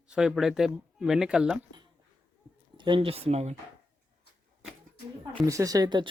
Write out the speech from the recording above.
So ఇప్పుడైతే వెనక్కి వెళ్దాం. ఏం చేస్తున్నావు మిస్సెస్ అయితే?